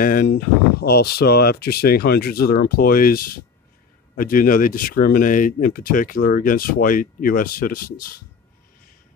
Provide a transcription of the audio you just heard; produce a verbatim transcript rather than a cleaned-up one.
And also, after seeing hundreds of their employees, I do know they discriminate in particular against white U S citizens.